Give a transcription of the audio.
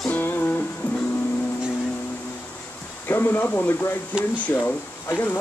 Coming up on the Greg Kihn Show, I got an